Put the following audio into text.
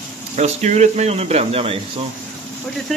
Jag har skurit mig och nu brände jag mig. Så. 43.